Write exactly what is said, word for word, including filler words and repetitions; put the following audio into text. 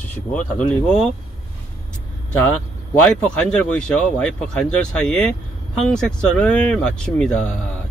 주시고 다 돌리고, 자, 와이퍼 관절 보이시죠? 와이퍼 관절 사이에 황색선을 맞춥니다.